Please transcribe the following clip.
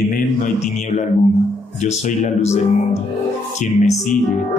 En él no hay tiniebla alguna. Yo soy la luz del mundo. Quien me sigue